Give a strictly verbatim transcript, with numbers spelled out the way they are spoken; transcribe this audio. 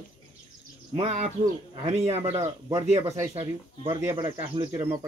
म आफू हामी यहाँबाट बर्दिया बसाइ सर्यौँ, बर्दियाबाट काठमाडौँतिर म।